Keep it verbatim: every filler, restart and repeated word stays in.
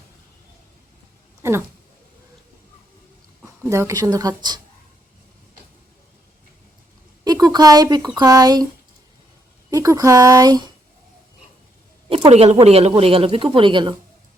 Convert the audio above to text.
না, দেখো কি সুন্দর খাচ্ছে। পিকু খায়, পিকু খায়, পিকু খায়। এই পড়ে গেল, পড়ে গেল, পড়ে গেল, পিকু পড়ে গেল।